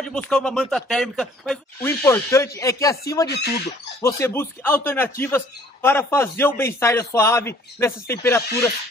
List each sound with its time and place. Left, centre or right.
0.0 s speech: centre
3.3 s speech: left
4.0 s speech: centre